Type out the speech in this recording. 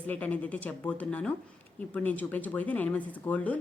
అనేది అయితే చెప్పబోతున్నాను. ఇప్పుడు నేను చూపించబోయేది 916 గోల్డ్.